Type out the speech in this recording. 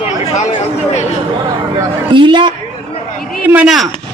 ఇలా ఇది మన.